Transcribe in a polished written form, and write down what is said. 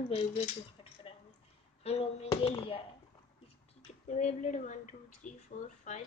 Beyblade को start कराएंगे। हम लोग ने ये लिया है, इसकी कितने बेब्लेड 1 2 3 4 5।